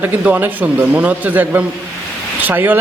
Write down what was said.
কিন্তু অনেক সুন্দর, মনে হচ্ছে যে একদম শাহিওয়ালের।